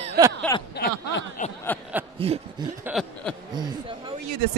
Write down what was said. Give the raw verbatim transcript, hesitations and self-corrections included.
So how are you this